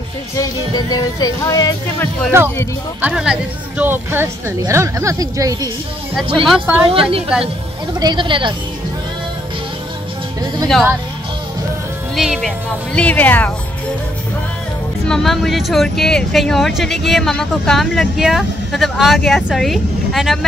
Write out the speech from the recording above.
This is JD, then they will say, oh, ऐसे मत बोलो No, JD को। I don't like this store personally. I'm not saying JD. अच्छा, माँ पास जाने का। No. Leave it, Mom. Leave it out. मम्मा मुझे छोड़ के कहीं और चली गई है, मम्मा को काम लग गया, मतलब आ गया, सॉरी। एंड अब मैं